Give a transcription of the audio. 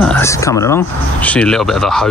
It's coming along. Just need a little bit of a